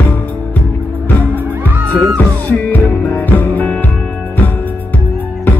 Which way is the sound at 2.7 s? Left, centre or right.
Left.